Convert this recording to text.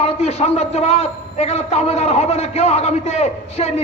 ভারতীয় সাম্রাজ্যবাদ এখানে তাবেদার হবে না কেউ আগামীতে। সে।